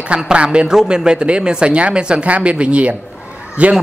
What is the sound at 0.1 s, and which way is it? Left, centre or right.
Speech, right.